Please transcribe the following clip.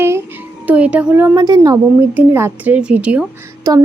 তো এটা হলো আমাদের নবমীর দিন রাত্রের ভিডিও। তো আমরা।